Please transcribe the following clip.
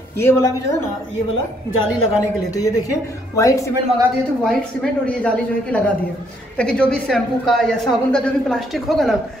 ये वाला भी जो है ना, ये वाला जाली लगाने के लिए, तो ये देखिए वाइट सीमेंट मंगा दिए, तो वाइट सीमेंट और ये जाली जो है कि लगा दिए, ताकि जो भी शैम्पू का या साबुन का जो भी प्लास्टिक होगा ना।